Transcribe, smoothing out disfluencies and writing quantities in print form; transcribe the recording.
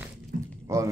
Oh.